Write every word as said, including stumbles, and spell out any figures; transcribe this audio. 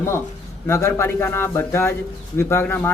નગરપાલિકાના બધા જ વિભાગના.